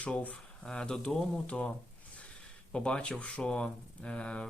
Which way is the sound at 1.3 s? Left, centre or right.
Left.